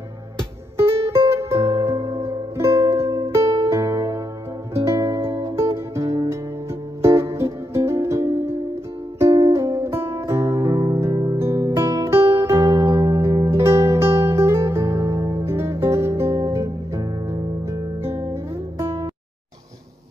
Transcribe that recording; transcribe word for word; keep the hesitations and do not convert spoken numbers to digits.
(no speech)